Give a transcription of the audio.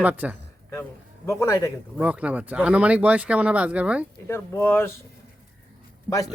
বাচ্চা। হ্যাঁ, বকনা এটা কিন্তু। বকনা বাচ্চা। আনুমানিক বয়স কেমন হবে আজগার ভাই? এটার বয়স 22।